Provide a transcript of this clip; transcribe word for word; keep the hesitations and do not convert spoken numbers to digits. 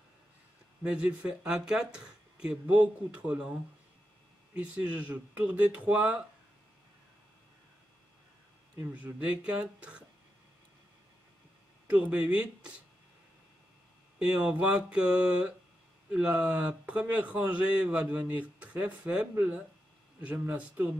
Mais il fait A quatre qui est beaucoup trop lent. Ici, je joue tour D trois. Il me joue D quatre. Tour B huit. Et on voit que la première rangée va devenir très faible. Je me laisse tour